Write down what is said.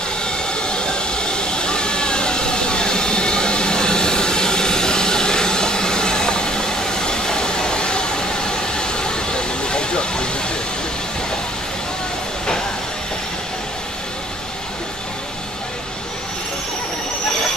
(no speech)